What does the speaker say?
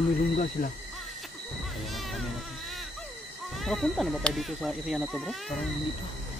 May lungga sila. Kaya nga kami natin. Nakapunta na ba tayo dito sa area na to, bro? Parang hindi pa.